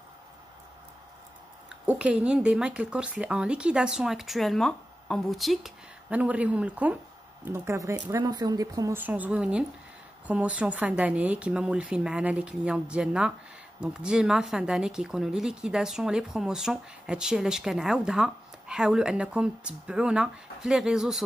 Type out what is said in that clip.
وكاينين des Michael Kors لي en liquidation actuellement en boutique، غنوريهم لكم. Donc vraiment فيهم des promotions زوينين، promotion fin d'année كيما مولفين معنا les clients ديالنا. Donc ديما fin d'année كيكونوا les liquidations، les promotions. هادشي علاش كنعاودها، حاولوا انكم تتبعونا في les réseaux.